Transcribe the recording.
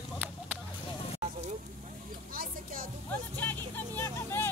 Ah, isso aqui é do... Manda o Thiago encaminhar também.